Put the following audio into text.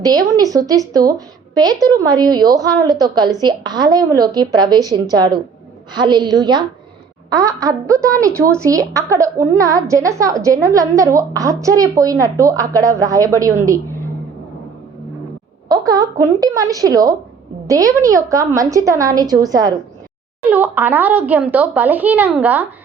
దేవుణ్ణి స్తుతిస్తూ పేతురు మరియు యోహానులతో కలిసి ఆలయంలోకి ప్రవేశించాడు. హల్లెలూయా! ఆ అద్భుతాన్ని చూసి అక్కడ ఉన్న జనులందరూ ఆశ్చర్యపోయినట్టు అక్కడ వ్రాయబడి ఉంది. ఒక కుంటి మనిషిలో దేవుని యొక్క మంచితనాన్ని చూశారు. అనారోగ్యంతో బలహీనంగా.